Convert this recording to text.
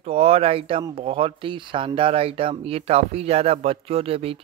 और आइटम बहुत ही शानदार आइटम, ये काफ़ी ज़्यादा बच्चों के बीच।